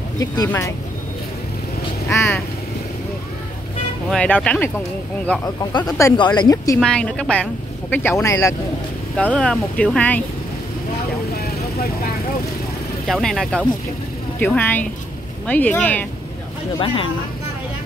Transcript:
Chiếc chi mai. À, ngoài đào trắng này còn có cái tên gọi là nhất chi mai nữa các bạn. Một cái chậu này là cỡ 1,2 triệu. Chậu này là cỡ 1,2 triệu. Mới vừa nghe người bán hàng.